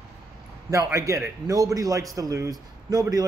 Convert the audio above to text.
Now, I get it. Nobody likes to lose. Nobody